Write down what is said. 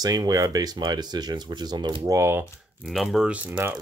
Same way I base my decisions, which is on the raw numbers, not